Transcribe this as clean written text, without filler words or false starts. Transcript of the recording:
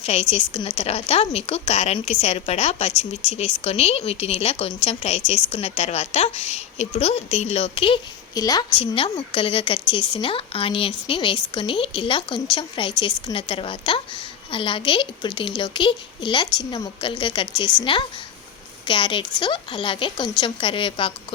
Fry చేసుకున్న తర్వాత మీకు కారానికి సరిపడా పచ్చిమిర్చి వేసుకొని వీటిని ఇలా కొంచెం ఫ్రై చేసుకున్న తర్వాత ఇప్పుడు దీనిలోకి ఇలా చిన్న ముక్కలుగా కట్ చేసిన ఆనియన్స్ని వేసుకొని ఇలా కొంచెం ఫ్రై చేసుకున్న తర్వాత అలాగే ఇప్పుడు దీనిలోకి ఇలా చిన్న ముక్కలుగా కట్ చేసిన క్యారెట్స్ అలాగే కొంచెం కరివేపాకు.